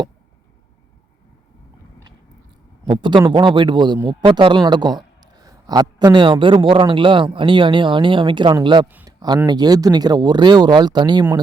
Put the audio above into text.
31 போனால் போயிட்டு போகுது, 36 நடக்கும். அத்தனை பேரும் போடுறானுங்களா, அணி அணி அணி அமைக்கிறானுங்களா, அன்னைக்கு எதிர்த்து நிற்கிற ஒரே ஒரு ஆள் தனி.